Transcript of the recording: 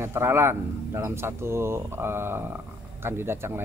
Netralan dalam satu kandidat yang lain.